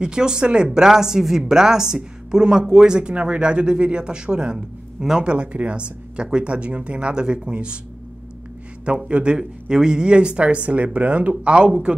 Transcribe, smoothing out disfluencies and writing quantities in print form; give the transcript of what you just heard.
E que eu celebrasse e vibrasse por uma coisa que na verdade eu deveria estar chorando, não pela criança, que a coitadinha não tem nada a ver com isso. Então eu iria estar celebrando algo que eu